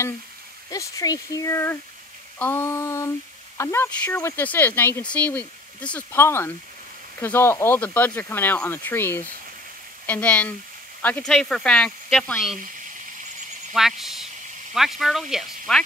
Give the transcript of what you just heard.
And this tree here, I'm not sure what this is. Now you can see this is pollen because all the buds are coming out on the trees. And then I can tell you for a fact, definitely wax myrtle, yes.